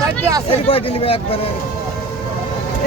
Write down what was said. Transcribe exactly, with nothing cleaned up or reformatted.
কয়টি নিবে একবারে?